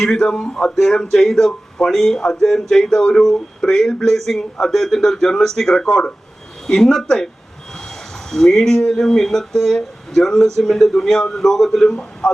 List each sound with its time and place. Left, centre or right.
0.0 s speech: centre
7.8 s a sound: centre
8.8 s speech: centre
11.9 s speech: centre